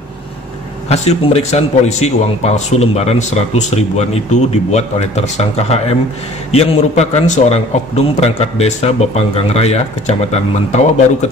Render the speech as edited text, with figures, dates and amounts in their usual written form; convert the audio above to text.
Hasil pemeriksaan polisi, uang palsu lembaran 100 ribuan itu dibuat oleh tersangka HM yang merupakan seorang oknum perangkat desa Bapanggang Raya, Kecamatan Mentawa Baru.